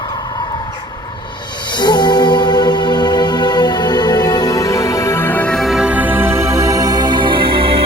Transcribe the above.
(no speech)